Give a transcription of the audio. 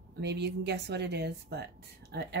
Maybe you can guess what it is, but